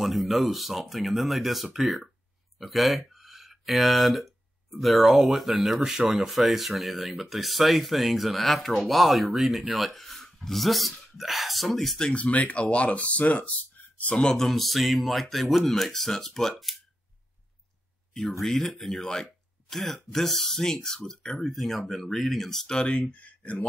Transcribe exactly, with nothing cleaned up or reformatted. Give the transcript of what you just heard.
Who knows something, and then they disappear. Okay? And they're all, they're never showing a face or anything, but they say things, and after a while you're reading it and you're like, does this, some of these things make a lot of sense. Some of them seem like they wouldn't make sense, but you read it and you're like, this, this syncs with everything I've been reading and studying and